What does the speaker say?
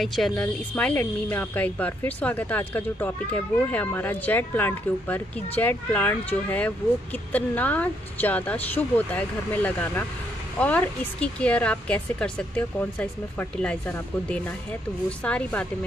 My channel smile and me में आपका एक बार फिर स्वागत है। आज का जो टॉपिक है वो है हमारा जेड प्लांट के ऊपर कि जेड प्लांट जो है वो कितना ज़्यादा शुभ होता है घर में लगाना और इसकी केयर आप कैसे कर सकते हो, कौन सा इसमें फर्टिलाइज़र आपको देना है, तो वो सारी बातें मैं।